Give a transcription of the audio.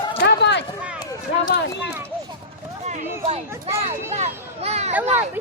Давай! Давай! Давай!